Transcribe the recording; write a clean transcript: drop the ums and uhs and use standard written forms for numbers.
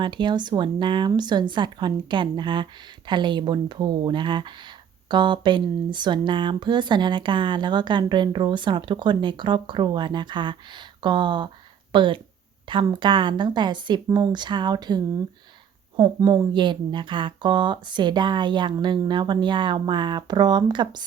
มาเที่ยวสวนน้ำสวนสัตว์ขอนแก่นนะคะ ทะเลบนภูนะคะ ก็เป็นสวนน้ำเพื่อสันทนาการแล้วก็การเรียนรู้สำหรับทุกคนในครอบครัวนะคะ ก็เปิดทำการตั้งแต่ 10 โมงเช้าถึง 6 โมงเย็นนะคะ ก็เสียดายอย่างหนึ่งนะวันนี้เอามาพร้อมกับ